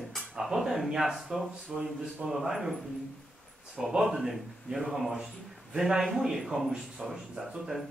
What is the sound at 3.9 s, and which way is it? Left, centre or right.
Speech, centre.